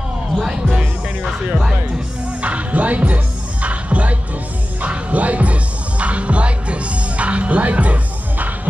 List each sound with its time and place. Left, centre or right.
0.4 s speech: centre
2.4 s music: right